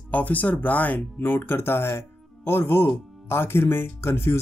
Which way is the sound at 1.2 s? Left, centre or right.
Left.